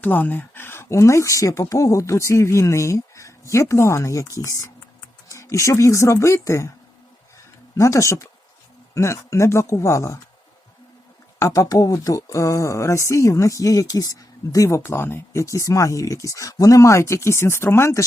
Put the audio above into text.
Плани. У них ще по поводу цієї війни є плани якісь. І щоб їх зробити, треба, щоб не блокувала. А по поводу Росії в них є якісь дивоплани, якісь магії, якісь. Вони мають якісь інструменти.